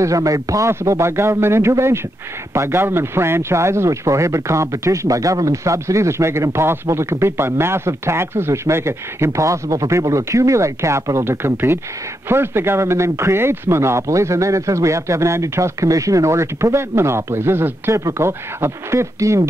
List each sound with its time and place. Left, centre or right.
0.0 s speech: right